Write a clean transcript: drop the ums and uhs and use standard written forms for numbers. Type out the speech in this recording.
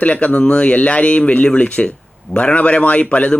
ത്തിലൊക്കെ നിന്ന് എല്ലാവരെയും വെല്ലുവിളിച്ച് ഭരണപരമായി പലതും.